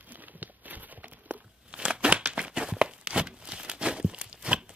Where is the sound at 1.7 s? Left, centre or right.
Centre.